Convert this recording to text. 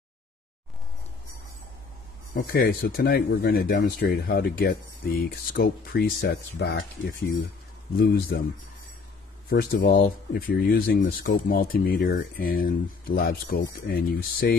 Okay, so tonight we're going to demonstrate how to get the scope presets back if you lose them. First of all, if you're using the scope multimeter and LabScope and you save